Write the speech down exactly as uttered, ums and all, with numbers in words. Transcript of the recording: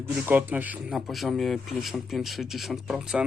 Wilgotność na poziomie pięćdziesiąt pięć do sześćdziesięciu procent.